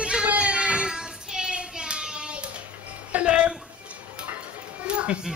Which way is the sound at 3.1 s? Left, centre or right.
Right.